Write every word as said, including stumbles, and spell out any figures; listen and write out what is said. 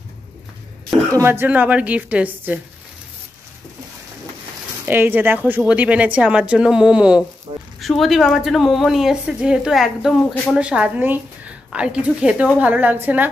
তোমার জন্য আবার গিফট এসছে। এই যে দেখো, শুভদীপ এনেছে আমার জন্য মোমো। শুভদীপ আমার জন্য মোমো নিয়ে এসছে, যেহেতু একদম মুখে কোনো স্বাদ নেই আর কিছু খেতেও ভালো লাগছে না।